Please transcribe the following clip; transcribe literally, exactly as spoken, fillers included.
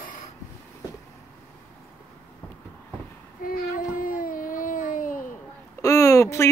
Ooh, please.